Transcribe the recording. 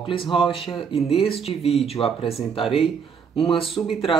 Rocha e neste vídeo apresentarei uma subtração.